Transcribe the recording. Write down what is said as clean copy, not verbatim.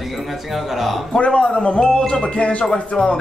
次元が違うから。これはでももうちょっと検証が必要なの。